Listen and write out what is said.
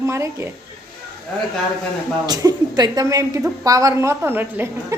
મારે કે? અરે, કારખાને પાવર. તો તમે એમ કીધું પાવર નહોતો ને એટલે.